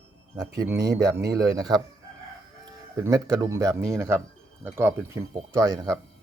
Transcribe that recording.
นะพิมพ์นี้แบบนี้เลยนะครับ เป็นเม็ดกระดุมแบบนี้นะครับ แล้วก็เป็นพิมพ์ปกจ้อยนะครับ